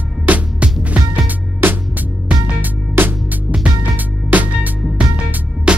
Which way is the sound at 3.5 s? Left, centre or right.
Centre.